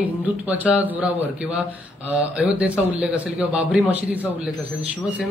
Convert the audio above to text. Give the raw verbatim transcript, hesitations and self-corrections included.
हिंदुत्वाच्या जोरावर किंवा अ, अयोध्येचा उल्लेख असेल किंवा बाबरी मशिदीचा उल्लेख असेल, शिवसेना.